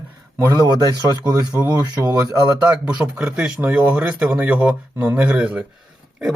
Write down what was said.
Можливо, десь щось колись вилущувалось, але так би, щоб критично його гризти, вони його, ну, не гризли. Ви